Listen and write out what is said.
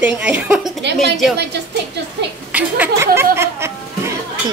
Thing I want video. Never mind, never mind, just take, just take.